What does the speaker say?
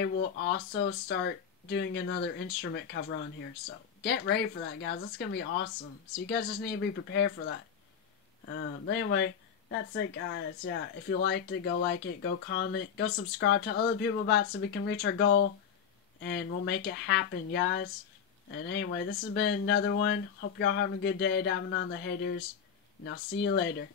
I will also start doing another instrument cover on here, so get ready for that, guys. That's going to be awesome. So you guys just need to be prepared for that. But anyway, that's it, guys. Yeah, if you liked it, go like it, go comment, go subscribe to other people about it so we can reach our goal, and we'll make it happen, guys. And anyway, this has been another one. Hope y'all having a good day, diving on the haters, and I'll see you later.